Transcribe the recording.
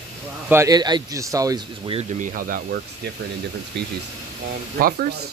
Wow. But it just always is weird to me how that works different in different species. Puffers?